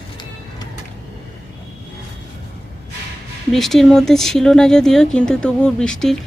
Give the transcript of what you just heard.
বৃষ্টির মধ্যে ছিল না যদিও, কিন্তু তবুও বৃষ্টির।